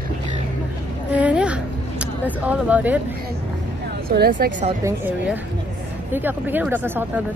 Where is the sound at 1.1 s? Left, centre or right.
Centre.